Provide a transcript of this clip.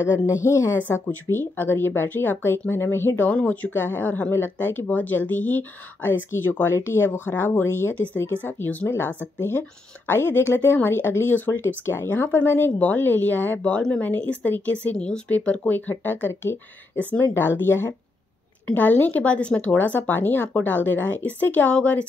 अगर नहीं है ऐसा कुछ भी, अगर ये बैटरी आपका एक महीने में ही डाउन हो चुका है और हमें लगता है कि बहुत जल्दी ही इसकी जो क्वालिटी है वो ख़राब हो रही है, तो इस तरीके से आप यूज़ में ला सकते हैं। आइए देख लेते हैं हमारी अगली यूज़फुल टिप्स क्या है। यहाँ पर मैंने एक बॉल ले लिया है। बॉल में मैंने इस तरीके से न्यूज़पेपर को इकट्ठा करके इसमें डाल दिया है। डालने के बाद इसमें थोड़ा सा पानी आपको डाल देना है। इससे क्या होगा,